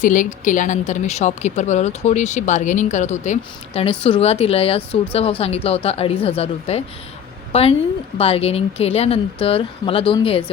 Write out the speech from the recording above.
Select केल्यानंतर मी शॉपकीपरबरोबर थोडीशी bargaining करत होते. त्याने सुरुवातीला या सूटचा भाव सांगितला होता 2500 रुपये, पण बार्गेनिंग केल्यानंतर मला दोन घ्यायचे.